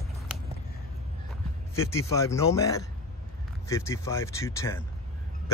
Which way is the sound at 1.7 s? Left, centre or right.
Centre.